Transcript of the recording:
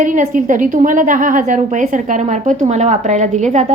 जरी नसतील तरी तुम्हाला 10,000 रुपये सरकारमार्फत तुम्हाला वापरायला दिले जातात.